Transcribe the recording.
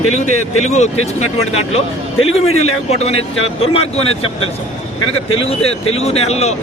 తెలుగు తెచ్చుకున్నటువంటి దాంట్లో తెలుగు మీడియం లేకపోవడం అనేది చాలా దుర్మార్గం అనేది చెప్పదలుసు. కనుక తెలుగు నేలలో.